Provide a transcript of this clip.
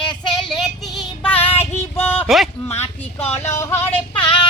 চেলেটি বাঢ়িব। ঐ। মাটি কলহৰ।